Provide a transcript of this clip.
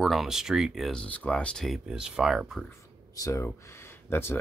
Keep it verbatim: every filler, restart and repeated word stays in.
Word on the street is this glass tape is fireproof. So that's a